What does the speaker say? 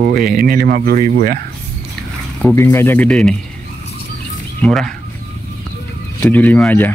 Ini 50.000 ya. Kuping gajah gede nih. Murah. 75 aja.